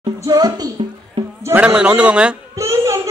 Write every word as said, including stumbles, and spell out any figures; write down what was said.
Jothi. Madam கொஞ்சம் நவுந்துக்கோங்க. Please.